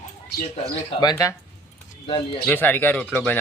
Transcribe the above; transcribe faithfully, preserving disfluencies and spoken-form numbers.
કે તમે ખાઓ. બંધા. દલિયા. જો સારિકા રોટલો બનાવ.